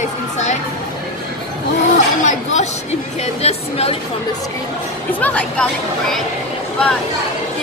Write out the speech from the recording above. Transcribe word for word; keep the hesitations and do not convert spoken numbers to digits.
It's inside. Oh, oh my gosh, if you can just smell it from the screen. It smells like garlic bread, but